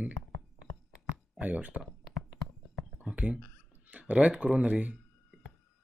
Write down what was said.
Aorta. Okay, right coronary.